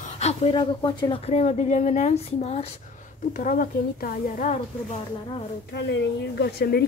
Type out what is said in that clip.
Ah, poi raga, qua c'è la crema degli M&M's, i Mars, tutta roba che in Italia è raro trovarla, raro, tranne nei negozi americani.